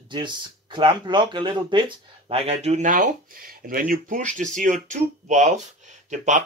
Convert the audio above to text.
this Clamp lock a little bit, like I do now. And when you push the CO2 valve, the